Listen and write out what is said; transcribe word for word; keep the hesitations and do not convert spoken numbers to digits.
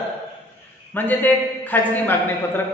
म्हणजे ते खाजगी मागणी पत्रक.